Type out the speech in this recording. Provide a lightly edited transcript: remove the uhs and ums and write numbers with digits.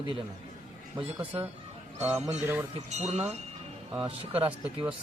दिलं नाही. म्हणजे कसं मंदिरावरती पूर्ण शिखर असतं किंवा.